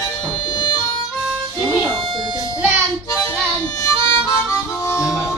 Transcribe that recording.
Lent, lent. Nem.